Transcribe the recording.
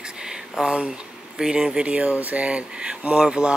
Reading videos and more vlogs.